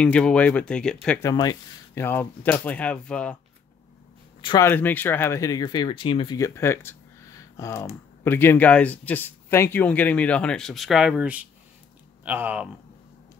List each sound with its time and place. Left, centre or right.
0.0 s speech: centre
4.4 s speech: centre